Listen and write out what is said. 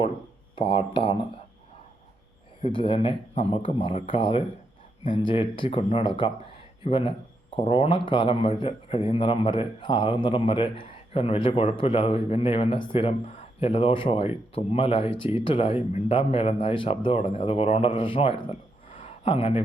പാട്ടാണ്. ഇത് തന്നെ നമുക്ക് മറക്കാതെ നെഞ്ചേറ്റി കൊണ്ടു നടക്കാം. ഇവന് കൊറോണ കാലം വരെ കഴിയുന്നിടം വരെ ആകുന്നിടം വരെ ഇവൻ വലിയ കുഴപ്പമില്ലാതെ പോയി. പിന്നെ ഇവന് സ്ഥിരം ജലദോഷമായി, തുമ്മലായി, ചീറ്റലായി, മിണ്ടാൻ മേലെന്നായി, ശബ്ദം അടഞ്ഞു. അത് കൊറോണ ലക്ഷണമായിരുന്നല്ലോ. അങ്ങനെ.